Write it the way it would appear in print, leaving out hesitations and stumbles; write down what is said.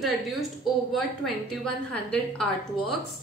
Produced over 2100 artworks.